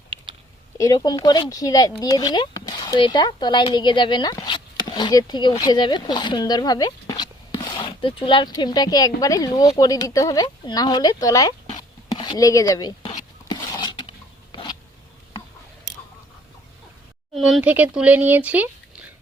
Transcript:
এরকম করে ঘি দিয়ে দিলে তো এটা তলায় লেগে যাবে না, নিজের থেকে উঠে যাবে খুব সুন্দরভাবে। তো চুলার ফ্লেমটাকে একবারে লো করে দিতে হবে, না হলে তলায় লেগে যাবে। উনুন থেকে তুলে নিয়েছি।